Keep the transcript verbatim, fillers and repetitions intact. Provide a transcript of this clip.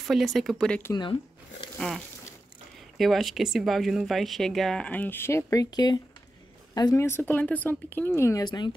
Folha seca por aqui não. Ó, eu acho que esse balde não vai chegar a encher, porque as minhas suculentas são pequenininhas, né?